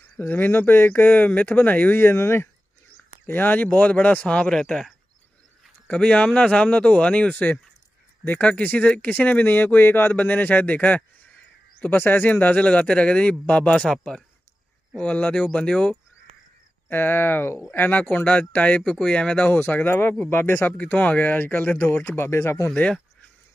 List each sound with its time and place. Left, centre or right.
0.2 s speech: left
15.0 s speech: centre
16.9 s speech: left
18.8 s speech: centre; by 22.7 s left